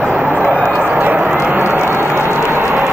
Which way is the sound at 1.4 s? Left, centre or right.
Right.